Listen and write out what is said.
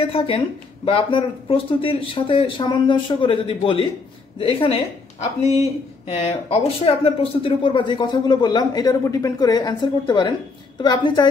থাকেন বা আপনার প্রস্তুতির সাথে সামঞ্জস্য করে যদি বলি যে এখানে আপনি অবশ্যই আপনার প্রস্তুতির উপর বা যে কথাগুলো বললাম এটার উপর ডিপেন্ড করে অ্যান্সার করতে পারেন। তবে আপনি চাইলে